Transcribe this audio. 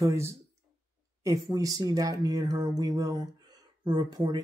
Because if we see that near her, we will report it.